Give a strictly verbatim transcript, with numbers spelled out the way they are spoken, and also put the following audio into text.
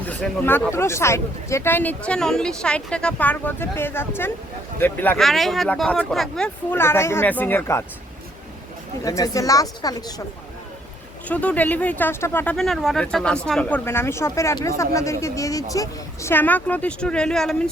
মাত্র ষাট, যেটাই নিচ্ছেন অনলি ষাট টাকা পার গজে পেয়ে যাচ্ছেন। আড়াই হাত বহর থাকবে, ফুল আড়াই হাত ম্যাচিং এর কাজ। ঠিক আছে, যে লাস্ট কালেকশন। শুধু ডেলিভারি চার্জটা পাঠাবেন আর অর্ডারটা কনফার্ম করবেন। আমি শপের অ্যাড্রেস আপনাদেরকে দিয়ে দিচ্ছি, শ্যামা cloth store, railway আলামিন।